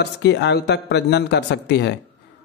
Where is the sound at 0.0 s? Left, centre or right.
Left.